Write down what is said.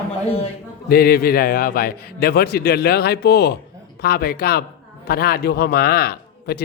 นี่พี่ได้ว่าไป เดี๋ยวเพิ่นสิเดินเรื่องให้ปู่พาไปกราบพระธาตุอยู่พม่าเพิ่นสิ